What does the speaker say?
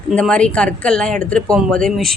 இந்த மாதிரி கற்கள்லாம் எடுத்துகிட்டு போகும்போது மிஷின்.